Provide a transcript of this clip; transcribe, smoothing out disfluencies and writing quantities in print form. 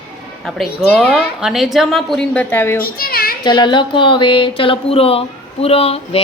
આપણે ગ અને જમાં પૂરીને બતાવ્યો. ચલો લખો હવે. ચલો પૂરો પૂરો.